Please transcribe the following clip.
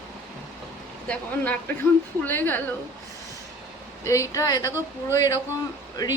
দেখো আমার নাকটা কেমন ফুলে গেল। এইটা দেখো পুরো এরকম।